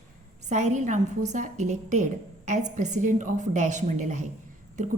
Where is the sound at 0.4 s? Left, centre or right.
Right.